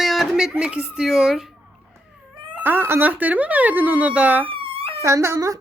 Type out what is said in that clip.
Yardım etmek istiyor. Aa, anahtarı mı verdin ona da? Sen de anahtar.